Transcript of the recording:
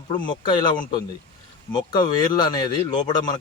ఇప్పుడు మొక్క ఇలా ఉంటుంది. మొక్క వేర్లు అనేది లోపల మనకు.